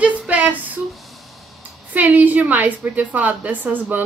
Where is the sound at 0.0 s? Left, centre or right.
Centre.